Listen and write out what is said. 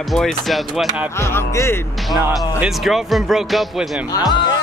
Boy Seth, what happened? I'm good. Nah, his girlfriend broke up with him.